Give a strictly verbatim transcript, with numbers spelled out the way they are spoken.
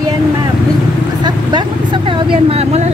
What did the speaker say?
अभियानमा बागमती सफाइ अभियानमा मलाई।